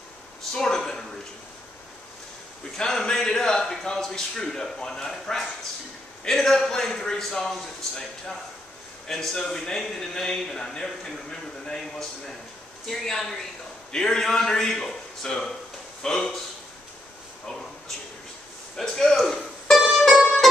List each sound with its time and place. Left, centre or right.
0.5 s speech: centre
2.8 s a man's voice: centre
18.8 s speech: centre
19.8 s mandolin: centre